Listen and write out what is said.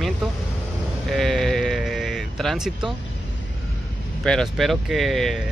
Tránsito, pero espero que